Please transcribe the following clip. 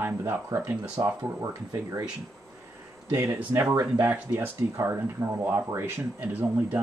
Without corrupting the software or configuration. Data is never written back to the SD card under normal operation and is only done